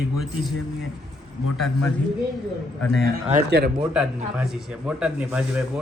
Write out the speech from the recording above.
ગોતી છે એમની બોટાદમાંથી. અને આ અત્યારે બોટાદની ભાજી છે, બોટાદની ભાજી ભાઈ.